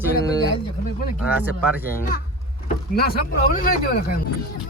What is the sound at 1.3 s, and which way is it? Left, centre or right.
Speech, centre.